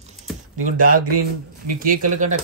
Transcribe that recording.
మీకు dark green, మీకు ఏ colour కంటే.